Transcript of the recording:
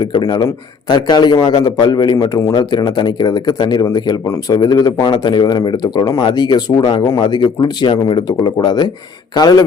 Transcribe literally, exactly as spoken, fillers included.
இருக்குது அப்படின்னாலும் தற்காலிகமாக அந்த பல்வலி மற்றும் உணர்திறனை தணிக்கிறதுக்கு தண்ணீர் வந்து ஹெல்ப் பண்ணும். ஸோ வெது வெதுப்பான தண்ணீர் வந்து நம்ம எடுத்துக்கொள்ளணும். அதிக சூடாகவும் அதிக குளிர்ச்சியாகவும் எடுத்துக்கொள்ளக்கூடாது. காலையில்.